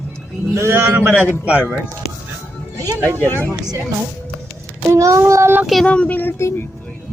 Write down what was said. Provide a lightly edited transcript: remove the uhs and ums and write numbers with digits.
Nadaanan ba natin farmers? Ayan, Ay, dyan. Si ano? Yun ang lalaki ng building.